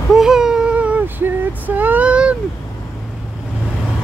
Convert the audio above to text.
Oh, shit, son!